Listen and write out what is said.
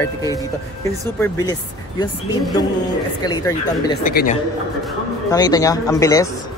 Kayo dito. Kasi super bilis. Yung speed ng escalator dito, ang bilis. Tignan nyo. Nakita nyo? Ang bilis.